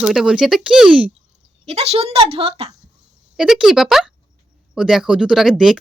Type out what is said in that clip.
ওটা বলছে এটা কি? এটা সুন্দর ঢোকা। এটা কি পাপা? ও দেখো জুতোটাকে।